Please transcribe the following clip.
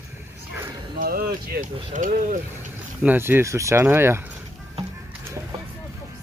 Nó chỉ số 6 nữa ya.